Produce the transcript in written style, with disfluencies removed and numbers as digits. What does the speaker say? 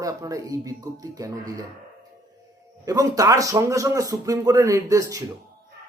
আপনারা এই বিজ্ঞপ্তি কেন দিলেন? এবং তার সঙ্গে সঙ্গে সুপ্রিম কোর্টের নির্দেশ ছিল।